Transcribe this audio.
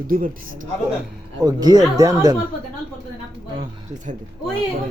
দুইবার দিচ্ছি। ও গিয়ে দেন দেন। অল্প দেন, অল্প অল্প দেন আপনি। তুই ছাড় দে। ওই।